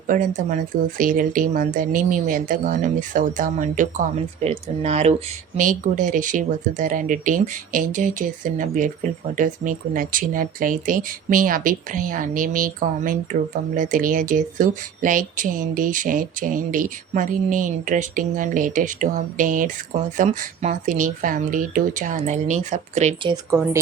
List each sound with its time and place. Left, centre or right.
0.1 s speech: right
23.3 s speech: centre